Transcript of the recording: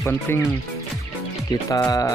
Penting kita